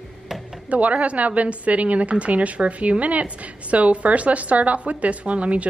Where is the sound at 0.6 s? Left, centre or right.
Right.